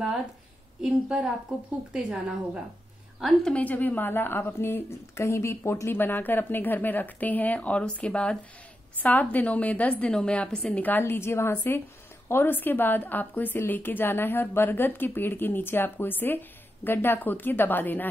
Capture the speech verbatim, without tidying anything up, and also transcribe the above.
बाद इन पर आपको फूंकते जाना होगा। अंत में जब ये माला आप अपनी कहीं भी पोटली बनाकर अपने घर में रखते हैं और उसके बाद सात दिनों में, दस दिनों में आप इसे निकाल लीजिए वहां से, और उसके बाद आपको इसे लेके जाना है और बरगद के पेड़ के नीचे आपको इसे गड्ढा खोद के दबा देना है।